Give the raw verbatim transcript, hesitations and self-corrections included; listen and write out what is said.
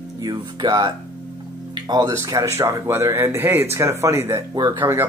You've got all this catastrophic weather, and hey, it's kind of funny that we're coming up